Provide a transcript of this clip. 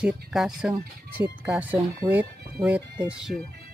Chit kaseng, chit kaseng, wet, wet tissue.